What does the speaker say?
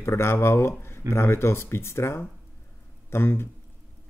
Prodával právě toho Speedstera. Tam.